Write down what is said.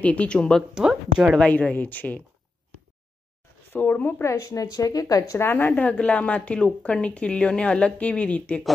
તેથી ચુંબકત્વ જળવાઈ રહે છે. 16મો પ્રશ્ન છે કે કચરાના ઢગલામાંથી લોખંડની ખીલીઓને અલગ કેવી રીતે કરવું?